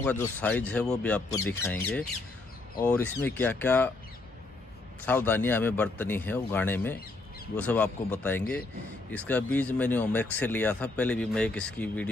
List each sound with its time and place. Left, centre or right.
0.0 s speech: centre
5.0 s speech: centre